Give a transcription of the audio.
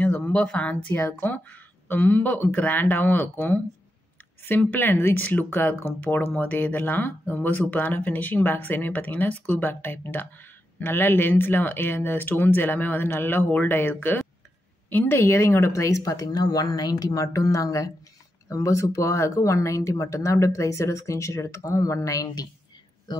ரொம்ப ஃபேன்சியாக இருக்கும், ரொம்ப கிராண்டாகவும் இருக்கும். Simple and rich லுக்காக இருக்கும் போடும் போதே. இதெல்லாம் ரொம்ப சூப்பரான ஃபினிஷிங். பேக் சைடுமே பார்த்தீங்கன்னா screw back type தான். நல்லா லென்ஸில் அந்த ஸ்டோன்ஸ் எல்லாமே வந்து நல்லா ஹோல்ட் ஆகிருக்கு. இந்த இயரிங்கோட ப்ரைஸ் பார்த்தீங்கன்னா 190 மட்டும்தாங்க. ரொம்ப சூப்பராக இருக்குது. 190 மட்டும்தான். அப்படியே ப்ரைஸோட ஸ்க்ரீன்ஷாட் எடுத்துக்கோங்க. 190.